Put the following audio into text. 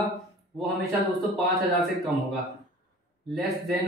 वो हमेशा दोस्तों 5000 से कम होगा, लेस देन।